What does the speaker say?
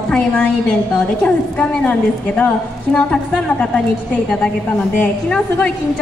台湾イベントで今日2日目なんですけど、昨日たくさんの方に来ていただけたので、昨日すごい緊張。